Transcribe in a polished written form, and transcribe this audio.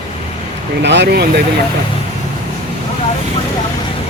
நாரும் அந்த இது மட்டும்.